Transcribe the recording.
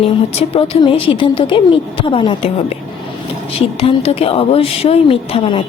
নিয়ম হচ্ছে প্রথমে সিদ্ধান্তকে মিথ্যা বানাতে হবে। সিদ্ধান্তকে অবশ্যই মিথ্যা বানাতে।